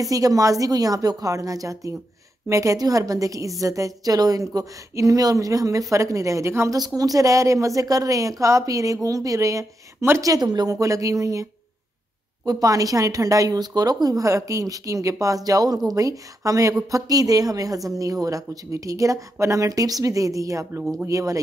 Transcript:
किसी के माजी को यहाँ पे उखाड़ना चाहती हूँ। मैं कहती हूँ हर बंदे की इज्जत है, चलो इनको इनमें और मुझमें हमें फ़र्क नहीं रह जाएगा। हम तो सुकून से रह रहे हैं, मज़े कर रहे हैं, खा पी रहे हैं, घूम फिर रहे हैं, मिर्चें तुम लोगों को लगी हुई हैं। कोई पानी शानी ठंडा यूज़ करो, कोई हकीम शकीम के पास जाओ, उनको भाई हमें कोई फक्की दे, हमें हज़म नहीं हो रहा कुछ भी, ठीक है ना। वरना मैंने टिप्स भी दे दी है आप लोगों को ये वाला।